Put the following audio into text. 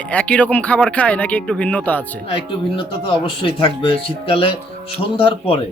একই রকম খাবার খায় নাকি একটু ভিন্নতা আছে? না, একটু ভিন্নতা তো অবশ্যই থাকবে। শীতকালে সন্ধ্যার পরে।